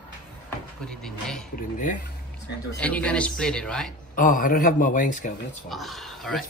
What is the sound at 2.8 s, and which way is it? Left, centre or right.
Speech, centre.